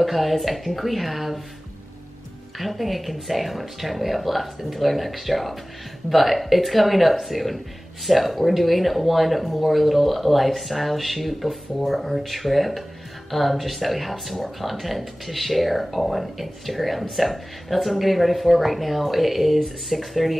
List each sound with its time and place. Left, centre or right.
0.0 s speech: centre
2.6 s speech: centre